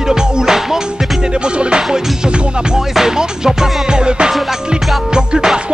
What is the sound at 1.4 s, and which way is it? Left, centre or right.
Music, right.